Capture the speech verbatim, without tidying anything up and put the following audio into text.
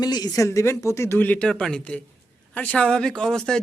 মিলি ইসেল দিবেন প্রতি দুই লিটার পানিতে। আর স্বাভাবিক অবস্থায়।